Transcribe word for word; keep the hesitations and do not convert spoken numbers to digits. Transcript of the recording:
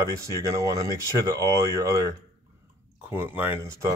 Obviously, you're gonna wanna make sure that all your other coolant lines and stuff.